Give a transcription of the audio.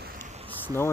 Senão.